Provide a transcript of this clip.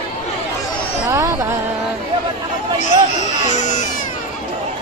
বাবা।